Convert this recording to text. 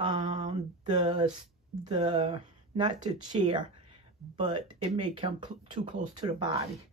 The not the chair, but it may come too close to the body.